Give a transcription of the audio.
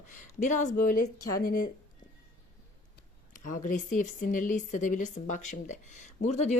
Biraz böyle kendini agresif, sinirli hissedebilirsin. Bak şimdi. Burada diyor.